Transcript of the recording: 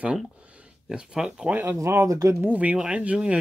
Film. It's quite a rather good movie with Angelina.